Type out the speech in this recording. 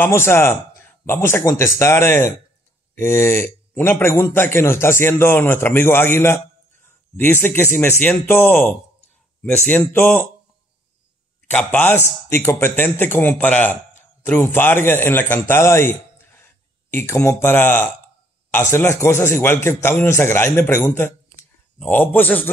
Vamos a contestar una pregunta que nos está haciendo nuestro amigo Águila. Dice que si me siento capaz y competente como para triunfar en la cantada y como para hacer las cosas igual que Octavio Sagrain, me pregunta. No, pues.